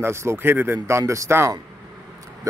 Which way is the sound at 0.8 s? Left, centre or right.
Right.